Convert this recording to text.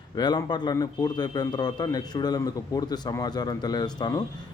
వేలంపాట్లన్నీ పూర్తి అయిపోయిన తర్వాత నెక్స్ట్ వీడియోలో మీకు పూర్తి సమాచారం తెలియజేస్తాను.